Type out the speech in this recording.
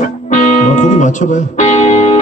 거기 맞춰봐요.